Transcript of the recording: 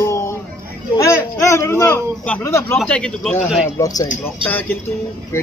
Blog চাই কিন্তু, blog চাই। ব্লগটা কিন্তু।